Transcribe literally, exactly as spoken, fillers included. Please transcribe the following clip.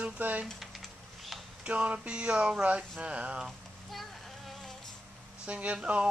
Thing gonna be alright now. Singing oh.